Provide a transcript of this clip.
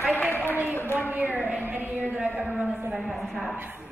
I think only one year in any year that I've ever run this have I had taps.